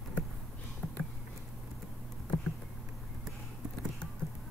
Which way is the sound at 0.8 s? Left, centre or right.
Left.